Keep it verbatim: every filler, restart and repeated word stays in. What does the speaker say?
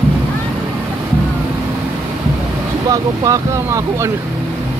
Subago pa ka makuan.